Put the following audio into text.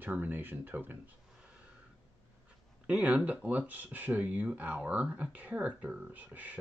Determination tokens. And let's show you our characters,